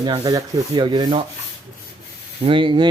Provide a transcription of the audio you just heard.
ย่างก็อยากเสียวๆ อยู่เลยเนาะ เงยเงย